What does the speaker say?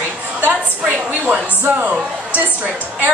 That spring, we won zone, district,